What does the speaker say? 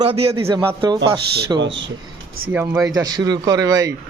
দিয়ে দিছে মাত্র 500। সিয়াম ভাই যা শুরু করে ভাই।